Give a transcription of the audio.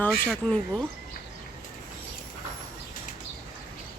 লাউ শাক নিব।